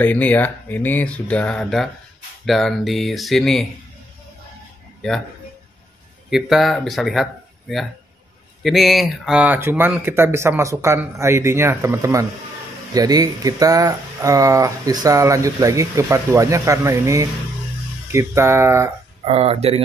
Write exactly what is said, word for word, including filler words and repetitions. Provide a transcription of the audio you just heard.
Ini ya, ini sudah ada, dan di sini ya kita bisa lihat ya. Ini uh, cuman kita bisa masukkan I D-nya teman-teman. Jadi kita uh, bisa lanjut lagi ke part dua-nya karena ini kita uh, jaringan.